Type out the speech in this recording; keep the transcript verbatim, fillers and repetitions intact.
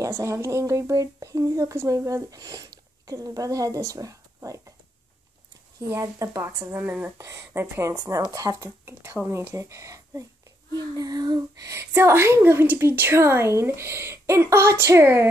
Yes, I have an Angry Bird pencil because my brother, because my brother had this for, like, he had a box of them, and my parents now have to told me to, like, you know. So I'm going to be drawing an otter.